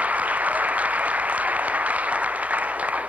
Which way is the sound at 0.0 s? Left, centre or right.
Right.